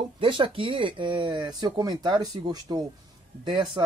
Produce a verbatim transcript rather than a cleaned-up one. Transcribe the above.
Deixa aqui é, seu comentário se gostou dessa.